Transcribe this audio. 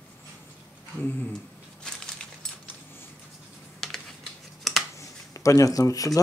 Угу. Понятно, вот сюда.